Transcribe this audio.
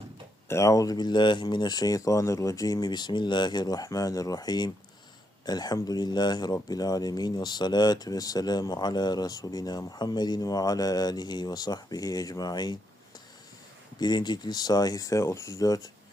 Euzu billahi mineşşeytanirracim. Bismillahirrahmanirrahim. Elhamdülillahi Rabbil alemin. Ve salatu ve selamu ala Resulina Muhammedin ve ala alihi ve sahbihi ecmain. Birinci cilt sayfa 34.